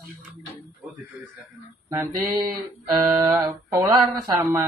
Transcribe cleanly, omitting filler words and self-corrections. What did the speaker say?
Nanti polar sama.